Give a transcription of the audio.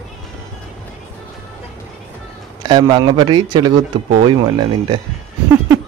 മാങ്ങപ്പറി ചെളുകുത്ത് പോയി മോനെ നിന്റെ.